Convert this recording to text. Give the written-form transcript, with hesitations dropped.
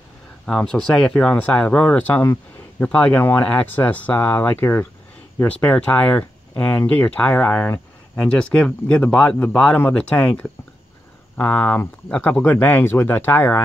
So say if you're on the side of the road or something, you're probably going to want to access like your spare tire and get your tire iron and just give the bottom of the tank a couple good bangs with the tire iron.